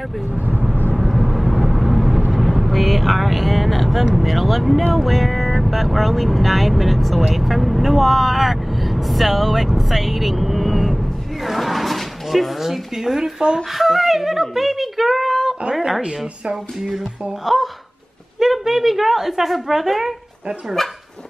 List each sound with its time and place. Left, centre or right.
0.3 s vehicle: right
0.9 s vehicle: centre
4.0 s speech: centre
17.3 s speech: centre